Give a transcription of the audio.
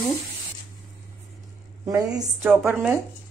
मैं इस चॉपर में।